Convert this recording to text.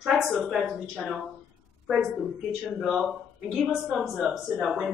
Try to subscribe to the channel, press the notification bell, and give us thumbs up so that when